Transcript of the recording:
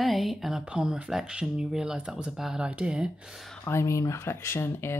And upon reflection you realize that was a bad idea. I mean, reflection is